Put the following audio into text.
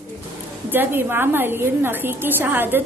जब इमाम अली नक़ी की शहादत।